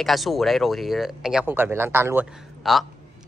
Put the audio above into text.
Cao su ở đây rồi thì anh em không cần phải lăn tăn luôn. Đó.